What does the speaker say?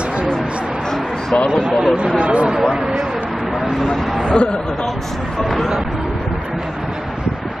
Balon balon.